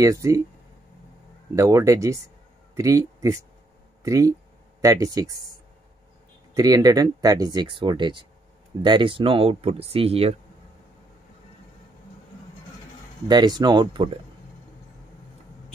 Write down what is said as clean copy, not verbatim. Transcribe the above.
VSC, the voltage is 336 voltage. There is no output. See here, there is no output.